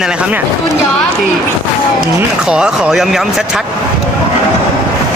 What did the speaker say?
อะไรครับเนี่ย คุณย้อน ขอย้ำๆชัดๆ